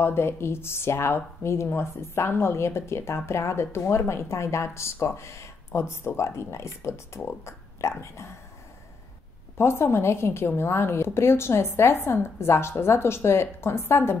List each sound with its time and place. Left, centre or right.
0.0 s a woman's voice: left
9.6 s a woman's voice: left